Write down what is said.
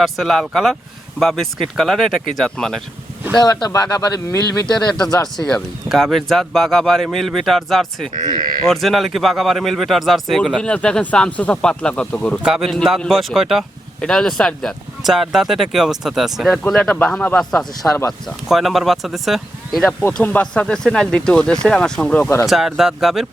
আসছে লাল কালার বা biscuit colour, এটা কি জাত মানের? এটা একটা বাঘাবাড়ি মিল মিটারে একটা জার্সি গাবি। গাভীর জাত বাঘাবাড়ি মিল্ক ভিটার জার্সি। অরিজিনাল কি বাঘাবাড়ি মিল্ক ভিটার জার্সি এগুলা? অরিজিনাল দেখেন চামচুচা পাতলা কত গরু। গাভীর দাঁত বয়স কয়টা? এটা হলো চার দাঁত। চার দাঁত। এটা কি অবস্থাতে আছে? এটার কোলে একটা বাহামা বাচ্চা আছে, ষাঁড় বাচ্চা। কয় নাম্বার বাচ্চা দিছে? এটা প্রথম বাচ্চা দিছে না দ্বিতীয় দিছে, আমার সংগ্রহ করা। চার দাঁত গাভীর।